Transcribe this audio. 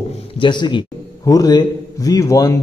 जैसे कि hurray we won.